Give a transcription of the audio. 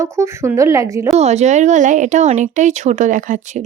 খুব সুন্দর লাগছিল। অজয়ের গলায় এটা অনেকটাই ছোট দেখাচ্ছিল।